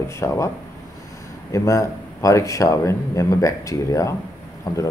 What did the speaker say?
පරීක්ෂාවක්. එම පරීක්ෂාවෙන් මෙම බැක්ටීරියා අඳුන